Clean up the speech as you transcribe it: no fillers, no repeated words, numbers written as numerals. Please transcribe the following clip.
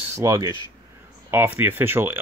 Sluggish off the official